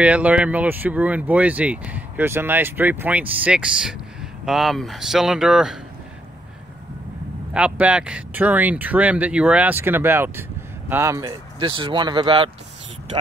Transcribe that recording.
At Larry Miller Subaru in Boise. Here's a nice 3.6 cylinder Outback Touring trim that you were asking about. This is one of about,